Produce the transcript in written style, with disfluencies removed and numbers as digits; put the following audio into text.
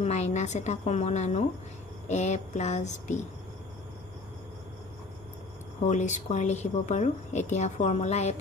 Minus এটা common আনো, a plus b whole square লিখিব পাৰোঁ। এতিয়া ফৰ্মুলা এ।